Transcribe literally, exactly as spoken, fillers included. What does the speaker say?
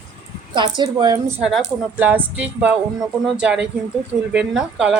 কাচের বয়াম ছাড়া কোনো প্লাস্টিক বা অন্য কোনো জারে কিন্তু তুলবেন না, কালার।